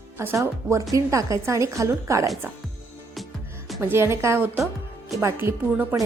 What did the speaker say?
असा वरतीन टाकायचा आणि खालून काढायचा. म्हणजे याने काय होतं की बाटली पूर्णपणे.